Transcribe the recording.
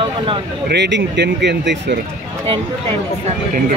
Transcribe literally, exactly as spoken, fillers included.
Rating టెన్కి ఎంత ఇస్తారు? Ten to ten ఇస్తాను. టెన్.